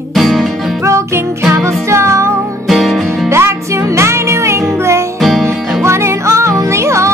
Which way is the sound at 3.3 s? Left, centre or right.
Right.